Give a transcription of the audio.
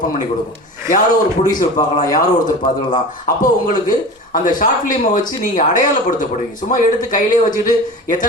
பண்ணி கொடுக்கும். யாரோ ஒரு ப்ரொடியூசர் பார்க்கலாம், யாரோ ஒருத்தர் பார்த்துக்கலாம். அப்போ உங்களுக்கு அந்த ஷார்ட் ஃபிலிமை வச்சு நீங்கள் அடையாளப்படுத்தப்படுவீங்க. சும்மா எடுத்து கையிலே வச்சுட்டு எத்தனை